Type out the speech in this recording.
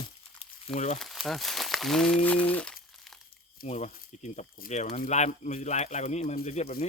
งูเลยวะ ฮะ งู งูเลยวะที่กินตับของแกมันลายมันลายกว่านี้มันจะเรียบแบบนี้